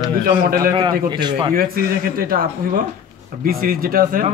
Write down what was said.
দুটো মডেলের ক্ষেত্রে করতে হবে। ইউএক্স সিরিজের ক্ষেত্রে এটা আপ হইব, আর বি সিরিজ যেটা আছে।